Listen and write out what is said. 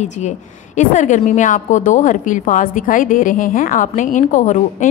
कीजिए। इस सरगर्मी में आपको दो हरफी अल्फाज दिखाई दे रहे हैं। आपने इन